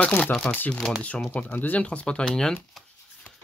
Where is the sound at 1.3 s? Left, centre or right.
Left.